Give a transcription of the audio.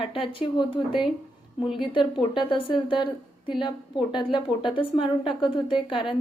थाटाची होत होते. मुलगी तर पोटात असेल तर तिला पोटातल्या पोटातच मारून टाकत होते, कारण.